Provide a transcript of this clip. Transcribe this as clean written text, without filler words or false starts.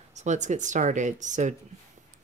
So let's get started. So